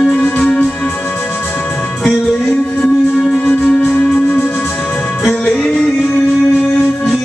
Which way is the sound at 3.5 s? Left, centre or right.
Left.